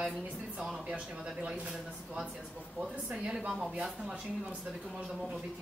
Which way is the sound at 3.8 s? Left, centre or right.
Centre.